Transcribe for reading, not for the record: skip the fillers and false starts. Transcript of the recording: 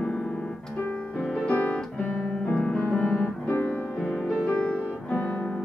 (no speech)